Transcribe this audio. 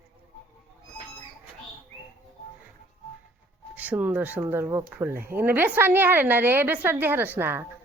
সুন্দর সুন্দর বক ফুলে। এনে বেসপার নিয়ে হারে না রে, বেসপার দিয়ে হারস না।